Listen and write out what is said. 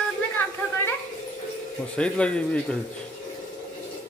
କାନ୍ଥ କଡ଼େ। ମୁଁ ସେଇଥିଲାଗି ବି କହିଛି।